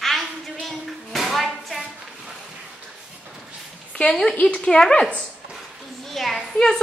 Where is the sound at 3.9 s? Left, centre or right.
Centre.